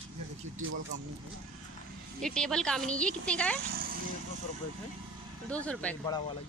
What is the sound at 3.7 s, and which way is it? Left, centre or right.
Vehicle, right.